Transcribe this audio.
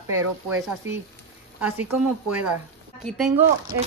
Pero pues así como pueda. Aquí tengo